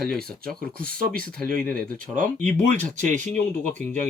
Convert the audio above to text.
달려 있었죠. 그리고 굿서비스 달려있는 애들처럼 이 몰 자체의 신용도가 굉장히